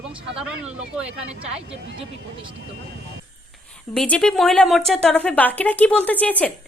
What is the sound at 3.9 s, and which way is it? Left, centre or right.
Speech, centre.